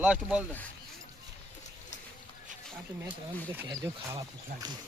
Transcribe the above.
Last બોલ. આ તો મેચ રમવા, તો ઘેર જો ખાવા ભૂખ લાગી.